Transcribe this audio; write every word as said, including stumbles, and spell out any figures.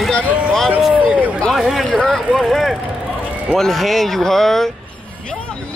One hand, you heard? One hand. One hand, you heard?